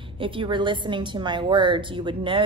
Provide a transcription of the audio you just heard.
If you were listening to my words, you would know